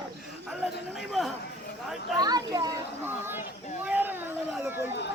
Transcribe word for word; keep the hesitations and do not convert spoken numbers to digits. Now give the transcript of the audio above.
அல்லது நினைவா கால்டாய் முக்கிய இருக்குமா? நேரம் நல்லதாக போய்விடும்.